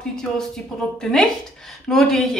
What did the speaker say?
Videos die Produkte nicht, nur die ich